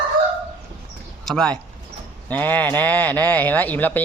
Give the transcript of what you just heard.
ทำไร แน่แน่แน่เห็นไหมอิ่มแล้วไป